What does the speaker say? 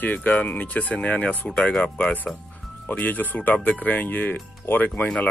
का नीचे से नया नया सूट आएगा आपका ऐसा। और ये जो सूट आप देख रहे हैं ये और एक महीना।